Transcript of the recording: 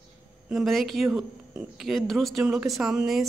Number 1 के दुरुस्त जुमलों के सामने।